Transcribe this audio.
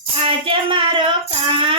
આજ મારો કાન.